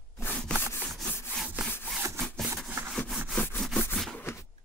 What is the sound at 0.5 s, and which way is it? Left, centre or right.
Rub, left.